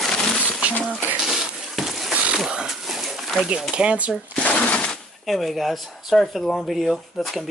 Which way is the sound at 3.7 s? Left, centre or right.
Right.